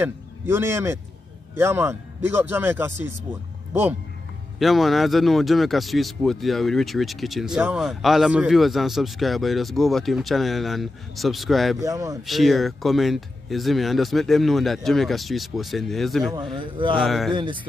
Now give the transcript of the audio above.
You name it. Yeah, man. Big up Jamaica Street Sport. Boom. Yeah, man, as I know, Jamaica Street Sport here with Richie Rich Kitchen. So yeah, man. All of my viewers and subscribers, you just go over to him channel and subscribe, yeah, man, share, comment, you see me, and just make them know that Jamaica Street Sport send you, you see me? Yeah, man. We are doing this.